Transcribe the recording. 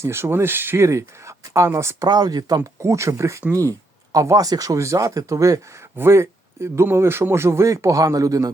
Що вони щирі, а насправді там куча брехні. А вас, якщо взяти, то ви думали, що може ви погана людина.